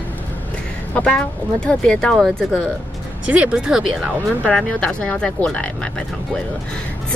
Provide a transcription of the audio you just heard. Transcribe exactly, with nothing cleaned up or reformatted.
好吧，我们特别到了这个，其实也不是特别啦，我们本来没有打算要再过来买白糖粿了。